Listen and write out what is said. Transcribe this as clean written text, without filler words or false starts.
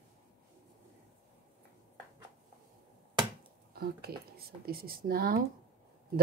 Okay, so this is now.